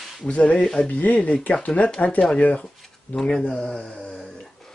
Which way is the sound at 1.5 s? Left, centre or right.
Left.